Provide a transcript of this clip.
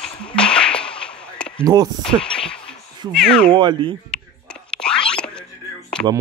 Nossa! Voou ali. Vamos.